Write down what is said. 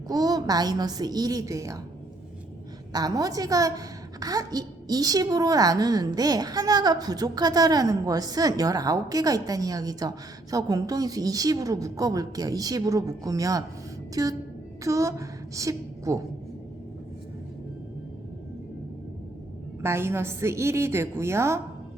9 마이너스 1이 돼요. 나머지가 20으로 나누는데 하나가 부족하다라는 것은 19개가 있다는 이야기죠. 그래서 공통인수 20으로 묶어볼게요. 20으로 묶으면 Q2 19 마이너스 1이 되고요.